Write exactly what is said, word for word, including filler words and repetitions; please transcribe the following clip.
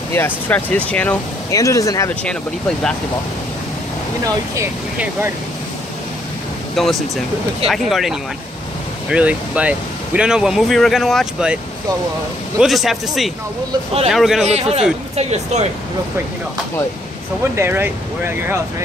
Yeah, subscribe to his channel. Andrew doesn't have a channel, but he plays basketball. You know, you can't, you can't guard me. Don't listen to him. I can guard anyone. Really. But we don't know what movie we're gonna watch, but So, uh, we'll just have to see. No, we'll look for Now we're gonna Hold up. Hey, hold up. look for food. Let me tell you a story real quick, you know. What? So one day, right, we're at your house, right?